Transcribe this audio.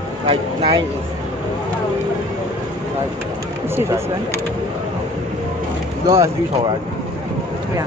Like 9 is like You see this one? No, as usual, right? Yeah.